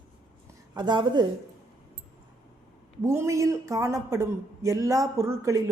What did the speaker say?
அதாவது பூமியில் காணப்படும் எல்லா பொருட்களிலும்.